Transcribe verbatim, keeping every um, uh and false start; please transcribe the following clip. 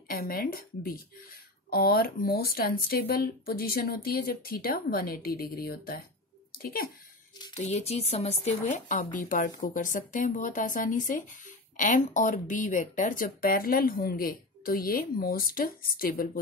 M and B. और most unstable position होती है जब theta one eighty degree होता है। ठीक है, तो ये चीज समझते हुए आप बी पार्ट को कर सकते हैं बहुत आसानी से। एम और बी वेक्टर जब पैरेलल होंगे तो ये मोस्ट स्टेबल।